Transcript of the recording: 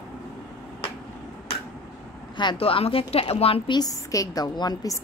হ্যাঁ, তো আমাকে একটা one piece cake দাও, ওয়ান পিস।